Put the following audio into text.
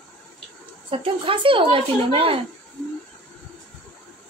सत्यम खांसी हो गया पीने में।